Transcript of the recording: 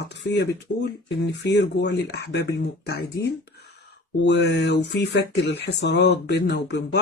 العاطفية بتقول إن في رجوع للأحباب المبتعدين، وفي فك للحصارات بيننا وبين بعض.